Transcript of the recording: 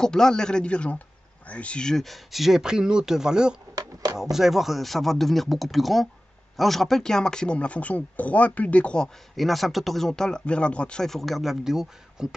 courbe-là, l'aire elle est divergente. Si j'avais pris une autre valeur, vous allez voir, ça va devenir beaucoup plus grand. Alors je rappelle qu'il y a un maximum, la fonction croît puis décroît, et une asymptote horizontale vers la droite. Ça, il faut regarder la vidéo complète.